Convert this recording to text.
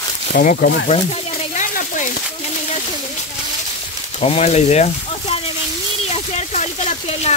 ¿Cómo fue? O sea, de arreglarla, pues. Ya se ve. ¿Cómo es la idea? O sea, de venir y hacer que ahorita la piel.